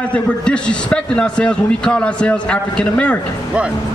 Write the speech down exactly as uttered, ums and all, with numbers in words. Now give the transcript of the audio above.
That we're disrespecting ourselves when we call ourselves African American. Right.